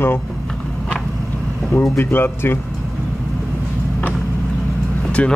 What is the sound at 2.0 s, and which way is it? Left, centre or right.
Speech, left.